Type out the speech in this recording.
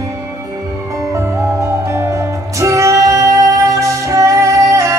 Thiab.